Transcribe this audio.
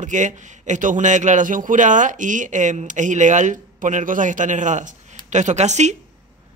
Porque esto es una declaración jurada y es ilegal poner cosas que están erradas. Entonces toca sí.